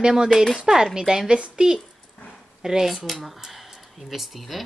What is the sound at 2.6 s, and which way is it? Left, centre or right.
Speech, centre.